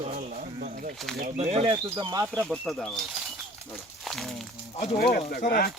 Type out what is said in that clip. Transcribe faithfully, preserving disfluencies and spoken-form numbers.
ಮೇಲೆ ಎತ್ತದ ಮಾತ್ರ ಬರ್ತದ ಅವಾಗ. ಅದು ಸರ್.